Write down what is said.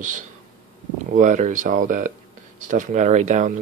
Letters, all that stuff I'm gonna write down.